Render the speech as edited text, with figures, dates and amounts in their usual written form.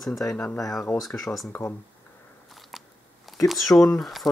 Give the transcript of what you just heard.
Hintereinander herausgeschossen kommen. Gibt's schon von.